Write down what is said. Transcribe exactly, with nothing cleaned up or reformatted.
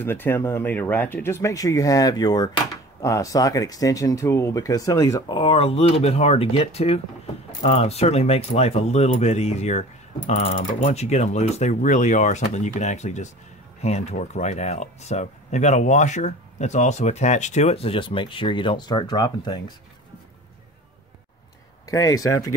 The ten millimeter ratchet. Just make sure you have your uh, socket extension tool, because some of these are a little bit hard to get to. Uh, certainly makes life a little bit easier, uh, but once you get them loose, they really are something you can actually just hand torque right out. So they've got a washer that's also attached to it, so just make sure you don't start dropping things. Okay, so after